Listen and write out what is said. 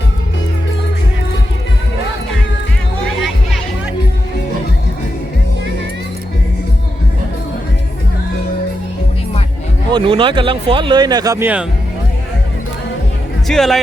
โอ้หนูน้อยกำลังฟ้อนเลยนะครับเนี่ย ชื่ออะไร